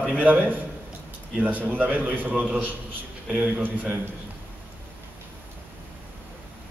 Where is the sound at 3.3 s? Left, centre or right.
Centre.